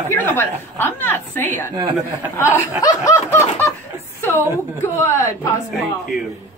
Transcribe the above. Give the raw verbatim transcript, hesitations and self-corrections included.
Hear them, but I'm not saying. Uh, so good, Pasquale. Thank you.